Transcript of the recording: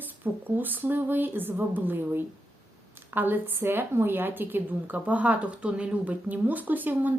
Спокусливий, звабливий. Але це моя тільки думка. Багато хто не любить ні мускусів.